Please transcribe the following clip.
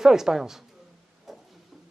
Faire l'expérience.